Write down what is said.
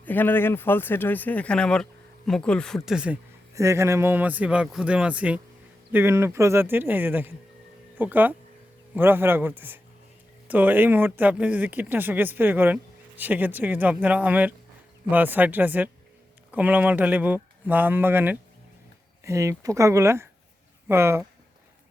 এখানে দেখেন ফল সেট হয়েছে, এখানে আবার মুকুল ফুটতেছে। এখানে মৌমাছি বা খুদে মাছি বিভিন্ন প্রজাতির, এই যে দেখেন পোকা ঘোরাফেরা করতেছে। তো এই মুহূর্তে আপনি যদি কীটনাশক স্প্রে করেন, সেক্ষেত্রে কিন্তু আপনারা আমের বা সাইট্রাসের, কমলা, মালটা, লেবু বা আম বাগানের এই পোকাগুলা বা